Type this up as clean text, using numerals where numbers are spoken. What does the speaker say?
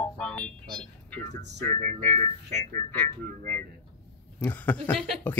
Write it, cut it, paste it, save it, load it, check it, quickly write it. Okay.